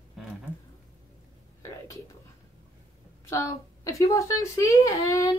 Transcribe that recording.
I gotta keep them. So, if you watch NXT and